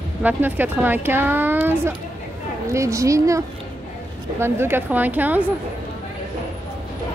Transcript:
29,95. Les jeans, 22,95.